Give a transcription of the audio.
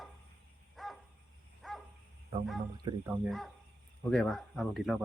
နောက်မှကြွက်တွေသောင်းကျန်းဟုတ်ကဲ့ပါအားလုံးဒီလောက်ပါ။